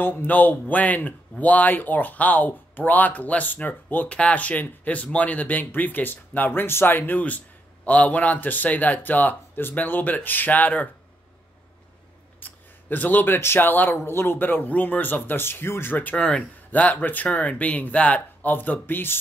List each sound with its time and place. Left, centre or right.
0.0 s speech: left
4.1 s speech: left
12.4 s a sound: left
13.6 s speech: left
13.9 s speech: left
16.2 s speech: centre; by 19.1 s left